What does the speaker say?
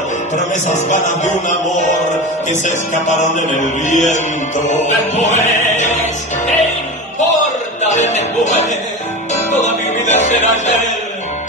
Promesas vanas de un amor que se escaparon en el viento. Después, ¿qué importa de después? Toda mi vida será ayer.